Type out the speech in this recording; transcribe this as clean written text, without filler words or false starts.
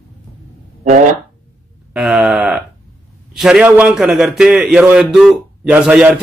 Shari'aan waan kana gartee yeroo hedduu jaarsaa jaartii.